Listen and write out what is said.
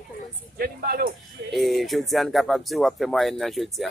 E jodi a nou kapab di w ap fè mwayèn nan jodi a.